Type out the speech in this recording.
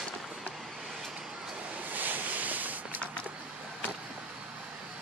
(no speech)